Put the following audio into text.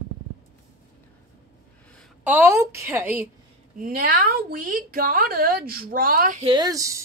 Okay, now we gotta draw his